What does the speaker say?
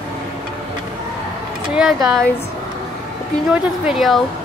So yeah guys, hope you enjoyed this video.